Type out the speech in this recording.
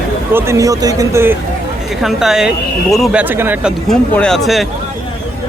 প্রতিনিয়তই কিন্তু এখানটায় গরু বেচা কেনার একটা ধুম পড়ে আছে।